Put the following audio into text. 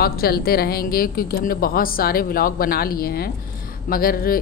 चलते रहेंगे क्योंकि हमने बहुत सारे व्लॉग बना लिए हैं, मगर।